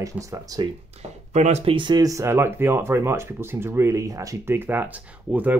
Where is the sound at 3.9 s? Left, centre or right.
Right.